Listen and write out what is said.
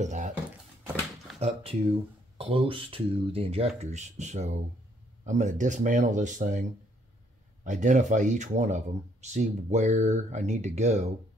That up to close to the injectors. So I'm going to dismantle this thing, identify each one of them, see where I need to go.